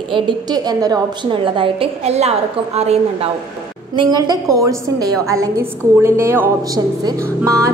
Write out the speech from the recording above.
Edit എന്നൊരു option ഉള്ളതായിട്ട് എല്ലാവർക്കും അറിയുന്നുണ്ടാവും. നിങ്ങളുടെ കോഴ്സിന്റെയോ അല്ലെങ്കിൽ സ്കൂളിന്റെയോ ഓപ്ഷൻസ്.